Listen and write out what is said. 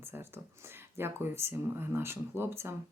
Концерту. Дякую всім нашим хлопцям.